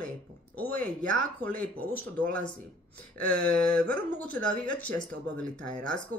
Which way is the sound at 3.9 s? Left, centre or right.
Centre.